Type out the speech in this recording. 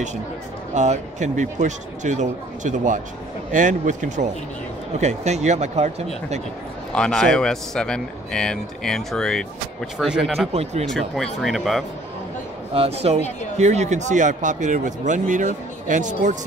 Can be pushed to the watch and with control. Okay, thank you. You got my card, Tim? Yeah. Thank you. On iOS 7 and Android, which version? Android 2.3 and above. 2.3 and above. So here you can see I populated with Run Meter and Sports.